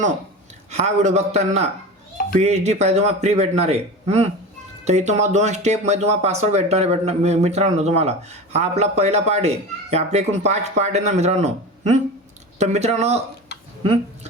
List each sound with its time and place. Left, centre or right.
0.7 s speech: right